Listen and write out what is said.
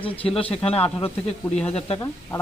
ছিল সেখানে 18 থেকে 20 হাজার টাকা। আর